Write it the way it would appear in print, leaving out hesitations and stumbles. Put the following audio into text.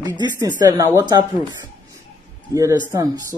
This thing sef na waterproof. You understand? So.